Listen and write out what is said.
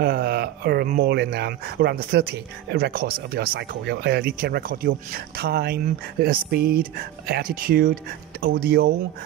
Or more than around 30 records of your cycle. It can record your time, speed, attitude, audio.